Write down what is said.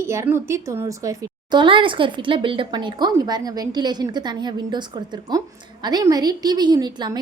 290 square feet, 900 square ஃபீட்டில் build up பண்ணியிருக்கோம். இங்கே பாருங்கள், வென்டிலேஷனுக்கு தனியாக விண்டோஸ் கொடுத்துருக்கோம். அதே மாதிரி டிவி யூனிட் எல்லாமே.